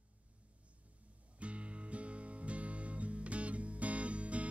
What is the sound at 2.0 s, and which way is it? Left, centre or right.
Music, right.